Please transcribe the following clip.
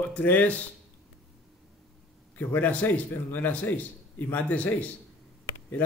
3, que fuera 6, pero no era 6, y más de 6. Era